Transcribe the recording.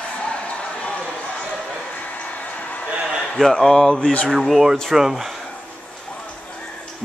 Got all these rewards from